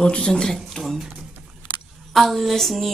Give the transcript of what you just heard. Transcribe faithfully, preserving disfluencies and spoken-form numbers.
tjugohundratretton. Alldeles ny.